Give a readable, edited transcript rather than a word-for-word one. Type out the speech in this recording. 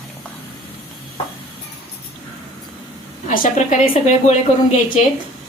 अशा प्रकारे सगळे गोळे करून घ्यायचे.